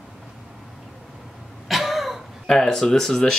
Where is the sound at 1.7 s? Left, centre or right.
Centre.